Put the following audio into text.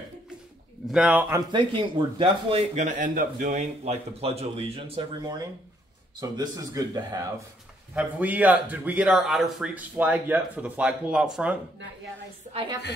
Now, I'm thinking we're definitely going to end up doing like the Pledge of Allegiance every morning. So this is good to have. Have we, did we get our Otter Freaks flag yet for the flagpole out front? Not yet. I have to.